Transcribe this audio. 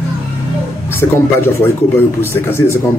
Second batch of our Eco Bio Booster. You can see the second.